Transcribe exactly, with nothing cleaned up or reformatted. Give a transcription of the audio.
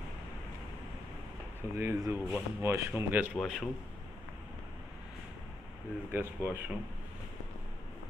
So there is one washroom, guest washroom. This is guest washroom.